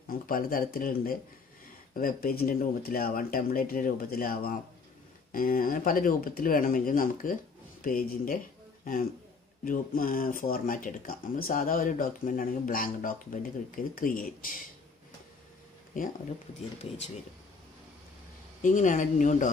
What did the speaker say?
നമുക്ക് പലതരത്തിലുണ്ട്. വെബ് പേജിന്റെ രൂപത്തിലാവാം, ടെംപ്ലേറ്റിന്റെ രൂപത്തിലാവാം, അങ്ങനെ പല രൂപത്തിൽ വേണമെങ്കിൽ നമുക്ക് പേജിന്റെ ഫോർമാറ്റ് എടുക്കാം. നമ്മൾ സാധാ ഒരു ഡോക്യുമെന്റ് ആണെങ്കിൽ blank document click ചെയ്ത് ക്രിയേറ്റ്, ഒരു പുതിയൊരു പേജ് വരും. ഇങ്ങനെയാണ് ന്യൂ.